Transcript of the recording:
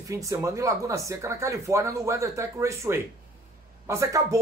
Fim de semana em Laguna Seca, na Califórnia, no WeatherTech Raceway. Mas acabou.